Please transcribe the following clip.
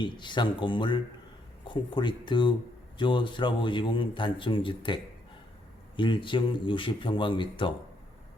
지상 건물 콘크리트 조 슬라브 지붕 단층주택 1층 60평방미터.